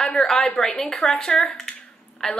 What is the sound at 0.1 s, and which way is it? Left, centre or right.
A woman's voice, centre.